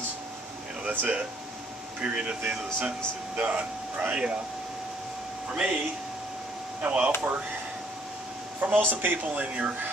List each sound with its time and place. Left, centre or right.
0.8 s speech: right
5.5 s speech: right
6.8 s speech: right
8.5 s speech: right
9.2 s speech: right